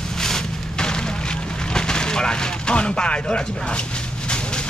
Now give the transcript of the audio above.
好来，好200个得啦，这边啊。